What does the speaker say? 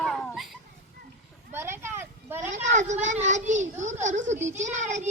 बरं का, बरं का आजोबा, आजी, दूर करू सुधीची नाराजी.